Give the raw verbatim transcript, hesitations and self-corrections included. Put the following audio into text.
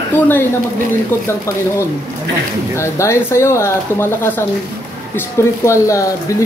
Tunay na maglilingkod ng Panginoon. Ah, dahil sa iyo, ah, tumalakas ang spiritual ah, belief.